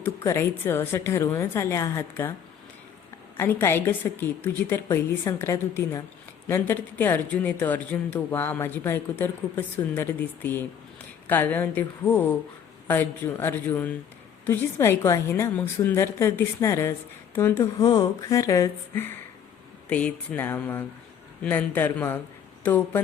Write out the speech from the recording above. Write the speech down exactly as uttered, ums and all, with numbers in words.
कौतुक करायचं असं ठरवूनच आले आहात का? आणि काय गं सखी, तुझी तर पहिली संक्रांत होती ना? नंतर तिथे अर्जुन येतो. अर्जुन म्हणतो, वा, माझी बायको तर खूपच सुंदर दिसतीये. काव्या म्हणते, हो अर्जुन, अर्जुन तुझीच बायको आहे ना, मग सुंदर तर दिसणारच. तो म्हणतो, हो खरंच. तेच ना. मग नंतर मग तो पण.